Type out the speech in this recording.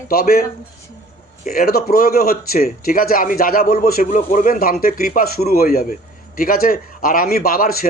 তবে এটা তো প্রয়োগে হচ্ছে, ঠিক আছে? আমি যা যা বলবো সেগুলো করবেন, ধাম থেকে কৃপা শুরু হয়ে যাবে, ঠিক আছে? আর আমি বাবার।